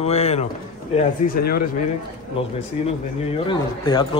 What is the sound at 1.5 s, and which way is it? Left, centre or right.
Speech, left.